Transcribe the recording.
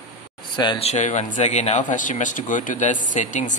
So I'll show you once again now. First you must go to the settings.